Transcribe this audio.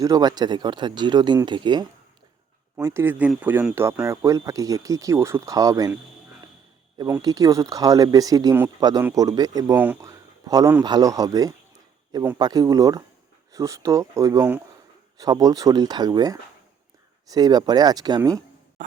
Zero বাচ্চা থেকে অর্থাৎ 0 দিন থেকে 35 দিন পর্যন্ত আপনারা কোয়েল পাখিকে কী কী ওষুধ খাওয়াবেন এবং কী কী ওষুধ খাওয়ালে বেশি ডিম উৎপাদন করবে এবং ফলন ভালো হবে এবং পাখিগুলোর সুস্থ এবং সবল শরীর থাকবে, সেই ব্যাপারে আজকে আমি।